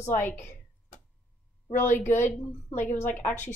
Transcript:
Like really good. Like it was like actually